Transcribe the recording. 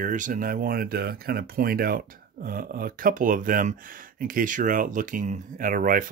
And I wanted to kind of point out a couple of them in case you're out looking at a rifle.